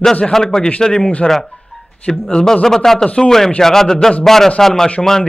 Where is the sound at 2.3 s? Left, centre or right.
Centre.